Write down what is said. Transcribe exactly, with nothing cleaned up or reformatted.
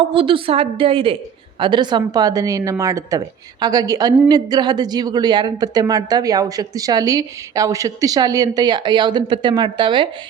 ಯಾವುದು ಸಾಧ್ಯ ಇದೆ ಅದರ ಸಂಪಾದನೆಯನ್ನು ಮಾಡುತ್ತವೆ. ಹಾಗಾಗಿ ಅನ್ಯಗ್ರಹದ ಜೀವಿಗಳು ಯಾರನ್ನು ಪತ್ತೆ ಮಾಡ್ತವೆ? ಯಾವ ಶಕ್ತಿಶಾಲಿ ಯಾವ ಶಕ್ತಿಶಾಲಿ ಅಂತ ಯಾವುದನ್ನು ಪತ್ತೆ ಮಾಡ್ತವೆ?